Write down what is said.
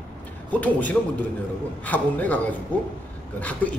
보통 오시는 분들은요, 여러분, 학원 내 가가지고 그 학교.